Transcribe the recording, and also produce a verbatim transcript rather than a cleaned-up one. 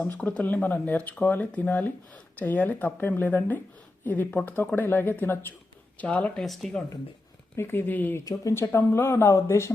సంస్కృతుల్ని మనం నేర్చుకోవాలి, తినాలి, చేయాలి, తప్పేం లేదండి. ఇది పొట్టుతో కూడా ఇలాగే తినచ్చు, చాలా టేస్టీగా ఉంటుంది. మీకు ఇది చూపించటంలో నా ఉద్దేశం.